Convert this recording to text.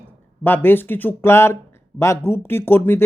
বা বেশ কিছু ক্লার্ক বা গ্রুপ ডি কর্মীদের।